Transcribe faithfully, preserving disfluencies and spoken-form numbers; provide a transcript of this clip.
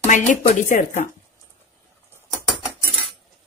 മല്ലിപ്പൊടി ചേർക്കാം.